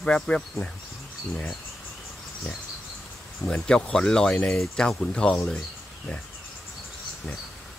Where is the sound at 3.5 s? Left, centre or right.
Centre.